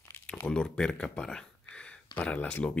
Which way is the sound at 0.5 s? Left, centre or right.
Centre.